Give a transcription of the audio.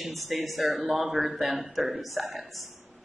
stays there longer than 30 seconds.